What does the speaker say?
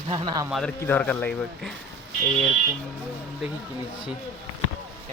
না না, আমাদের কি দরকার লাগবে এই এরকম। দেখি কি নিচ্ছি।